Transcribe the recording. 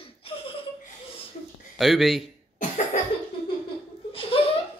Obi.